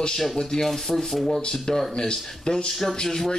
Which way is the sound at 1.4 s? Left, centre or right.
Left.